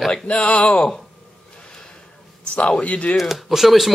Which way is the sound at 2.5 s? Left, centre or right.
Left.